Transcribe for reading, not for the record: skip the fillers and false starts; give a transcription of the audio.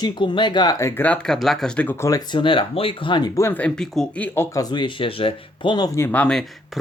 Odcinku mega gratka dla każdego kolekcjonera. Moi kochani, byłem w Empiku i okazuje się, że ponownie mamy